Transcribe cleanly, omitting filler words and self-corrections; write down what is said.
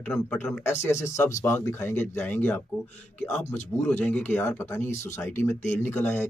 पटरम ऐसे ऐसे सब्ज बाग दिखाएंगे जाएंगे आपको कि आप मजबूर हो जाएंगे कि यार पता नहीं इस सोसाइटी में तेल निकल आया है।